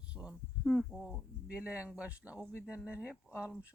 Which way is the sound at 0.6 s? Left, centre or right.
Centre.